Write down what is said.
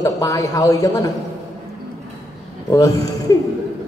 តបាយហើយអញ្ចឹងណា។